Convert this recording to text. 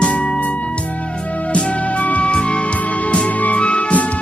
(no speech)